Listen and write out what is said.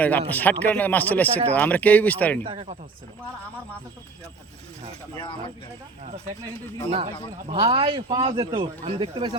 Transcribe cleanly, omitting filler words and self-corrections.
আপনার ষাট কারণে মাছ চলে আসছে তো আমরা কেউই বুঝতে পারিনি। টাকা কথা হচ্ছিল না ভাই, পাওয়া যেত, আমি দেখতে পাইছি।